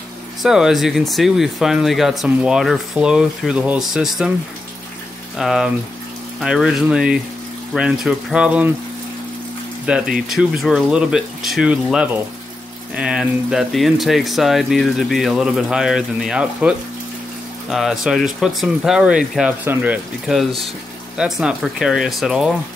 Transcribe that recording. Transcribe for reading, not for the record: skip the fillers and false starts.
So as you can see, we finally got some water flow through the whole system. I originally ran into a problem that the tubes were a little bit too level and that the intake side needed to be a little bit higher than the output. So I just put some Powerade caps under it because that's not precarious at all.